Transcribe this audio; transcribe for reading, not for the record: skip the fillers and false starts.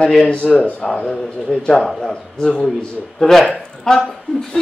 看电视啊，这睡觉这样子，日复一日，对不对？啊。